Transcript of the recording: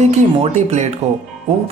की मोटी प्लेट को।